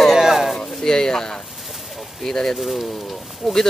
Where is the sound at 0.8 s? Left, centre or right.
Centre.